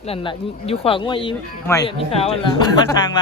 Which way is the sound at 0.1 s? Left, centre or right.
Centre.